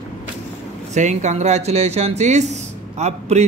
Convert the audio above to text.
Saying congratulations is appreciation.